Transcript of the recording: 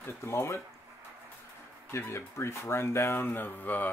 at the moment. Give you a brief rundown of